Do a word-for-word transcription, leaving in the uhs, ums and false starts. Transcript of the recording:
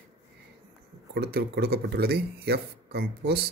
கொடுத்து கொடுக்கப்பட்டுள்ளது. F compose.